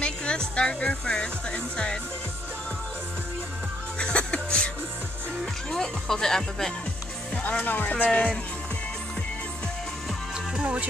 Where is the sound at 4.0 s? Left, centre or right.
Left.